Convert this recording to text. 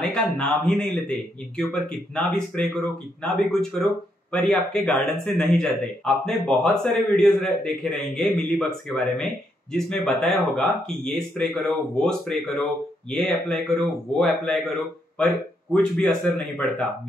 का नाम ही नहीं लेते। इनके ऊपर कितना भी स्प्रे करो, कितना भी कुछ करो, पर ये आपके गार्डन से नहीं जाते। आपने बहुत सारे वीडियोस देखे रहेंगे मिलीबग्स के बारे में, जिसमें बताया होगा कि ये स्प्रे करो, वो स्प्रे करो, ये अप्लाई करो, वो अप्लाई करो, पर कुछ भी असर नहीं पड़ता।